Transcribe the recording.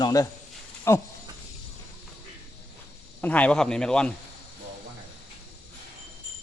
น้องเด้อ เอ้า มันหายป่ะครับนี่แม่ลูกอ่อน บอกว่าให้